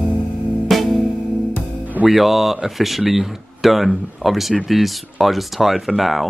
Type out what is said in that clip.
We are officially done. Obviously these are just tied for now.